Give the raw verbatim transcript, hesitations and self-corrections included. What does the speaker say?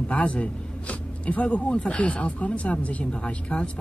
Basel. Infolge hohen Verkehrsaufkommens haben sich im Bereich Karlsbad.